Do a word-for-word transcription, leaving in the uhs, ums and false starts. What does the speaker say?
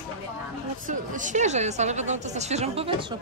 No, świeże jest, ale wiadomo, to jest na świeżym powietrzu.